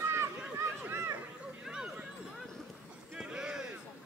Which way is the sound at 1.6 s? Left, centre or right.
Centre.